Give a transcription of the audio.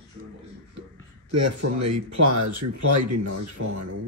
They're from the players who played in those finals.